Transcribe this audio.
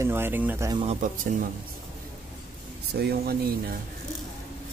Wiring na tayo mga paps and moms. So yung kanina,